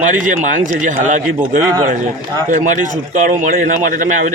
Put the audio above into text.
અમારી જે માંગ છે, જે હાલાકી ભોગવવી પડે છે, તો એમાંથી છુટકારો મળે એના માટે તમે આવેદન.